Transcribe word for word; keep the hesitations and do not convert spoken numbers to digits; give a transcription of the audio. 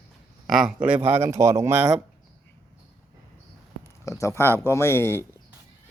อ้าวก็เลยพากันถอดออกมาครับ สภาพก็ไม่